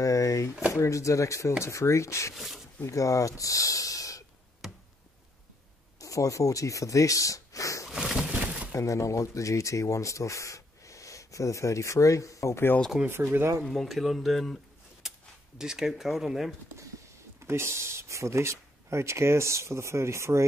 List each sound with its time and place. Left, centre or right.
0.0 s a sound: left
0.7 s speech: left
2.3 s speech: centre
2.9 s speech: left
4.6 s chop: centre
5.9 s speech: left
7.8 s a sound: centre
8.3 s a sound: right
8.7 s speech: left
13.0 s speech: right
13.7 s speech: centre
15.0 s speech: centre
17.5 s speech: right